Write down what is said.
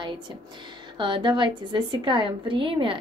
Давайте засекаем время.